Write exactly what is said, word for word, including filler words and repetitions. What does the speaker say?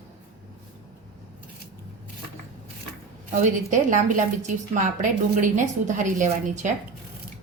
આવી રીતે લાંબી લાંબી ચિપ્સમાં આપણે ડુંગળીને સુધારી લેવાની છે.